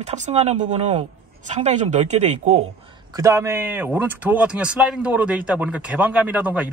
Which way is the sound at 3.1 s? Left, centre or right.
Centre.